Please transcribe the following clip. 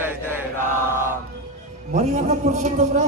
Ram. Maryada Purushottam.